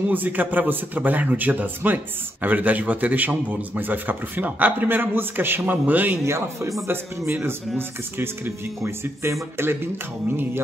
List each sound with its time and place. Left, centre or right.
0.1 s a man's voice: right
6.2 s speech: right